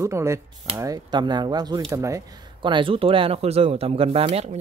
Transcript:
Rút nó lên. Đấy, tầm nào các bác rút lên tầm đấy. Con này rút tối đa nó không rơi vào tầm gần 3 mét.